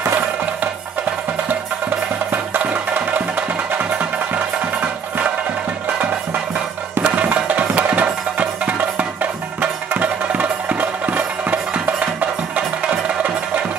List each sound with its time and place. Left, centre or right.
2.3 s music: right
7.0 s music: centre